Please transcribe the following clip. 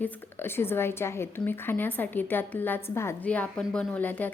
शिजवायचे आहे. तुम्ही खाण्यासाठी त्यातलाच भात जे आपण बनवला त्यात.